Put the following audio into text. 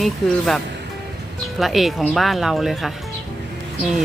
นี่คือแบบ พระเอกของบ้านเราเลยค่ะ นี่